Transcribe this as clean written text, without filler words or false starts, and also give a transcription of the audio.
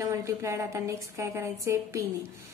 Multiplied. आता next काय करायचे? पीने.